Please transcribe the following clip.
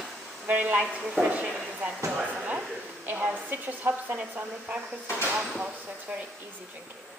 Very light, refreshing, designed for the summer. It has citrus hops and it's only 5% alcohol, so it's very easy drinking.